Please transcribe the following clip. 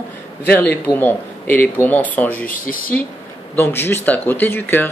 vers les poumons. Et les poumons sont juste ici, donc juste à côté du cœur.